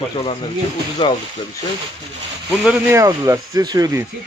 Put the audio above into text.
Olanlar için ucuza aldıkları şey. Bunları niye aldılar size söyleyeyim.